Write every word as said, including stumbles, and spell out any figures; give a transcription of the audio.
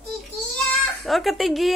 Oh, ketinggian.